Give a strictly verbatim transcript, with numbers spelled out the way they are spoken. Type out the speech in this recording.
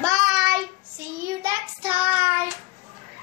Bye. See you next time.